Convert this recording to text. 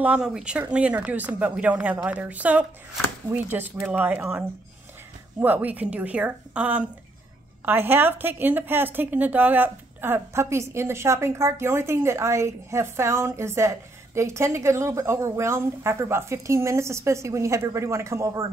Llama, we certainly introduce them, but we don't have either. So we just rely on what we can do here. I have in the past taken the dog out, puppies in the shopping cart. The only thing that I have found is that they tend to get a little bit overwhelmed after about 15 minutes, especially when you have everybody want to come over.